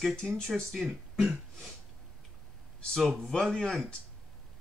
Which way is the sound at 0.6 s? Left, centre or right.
Centre.